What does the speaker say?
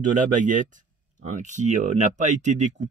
De la baguette, hein, qui n'a pas été découpée.